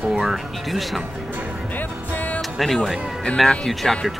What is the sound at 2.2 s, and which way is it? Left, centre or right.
Music, left.